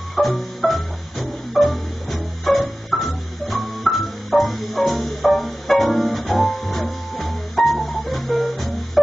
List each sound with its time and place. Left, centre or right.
0.1 s music: centre